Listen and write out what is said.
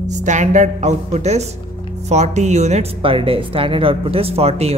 Standard output is 40 units per day. Standard output is 40